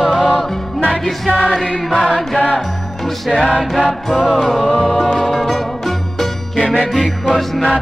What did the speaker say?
Να έχεις χάρη μάγκα που σε αγαπώ και με δίχως να.